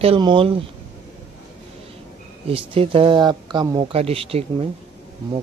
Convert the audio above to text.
Mall स्थित है आपका मोका डिस्ट्रिक्ट में।